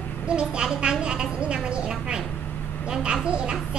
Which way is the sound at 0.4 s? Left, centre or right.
Centre.